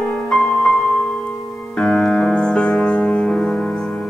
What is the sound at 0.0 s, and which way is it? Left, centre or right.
Music, centre.